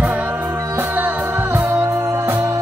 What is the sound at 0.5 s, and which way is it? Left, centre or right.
Music, right.